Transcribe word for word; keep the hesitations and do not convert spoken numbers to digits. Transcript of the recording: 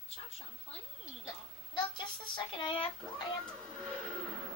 Josh, I'm playing. No, no, just a second. I have, I have to.